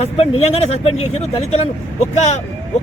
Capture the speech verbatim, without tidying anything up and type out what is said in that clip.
Suspend నిజంగానే suspend చేసారు. దళితులను ఒక్క.